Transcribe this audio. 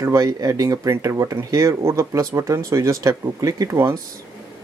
By adding a printer button here or the plus button. So you just have to click it once.